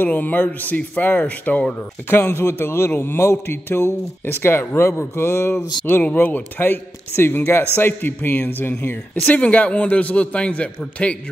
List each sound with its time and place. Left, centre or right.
0.0 s speech: left
2.0 s speech: left
2.9 s a man's voice: left
9.3 s a man's voice: left